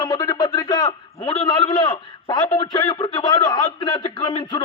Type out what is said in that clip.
మొదటి పత్రిక 3:4లో పాపము చేయు ప్రతివాడు ఆజ్ఞ అతిక్రమించును.